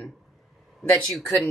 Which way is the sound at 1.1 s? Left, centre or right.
Centre.